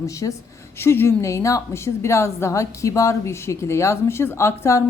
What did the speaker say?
Şu cümleyi ne yapmışız? Biraz daha kibar bir şekilde yazmışız. Aktarmış.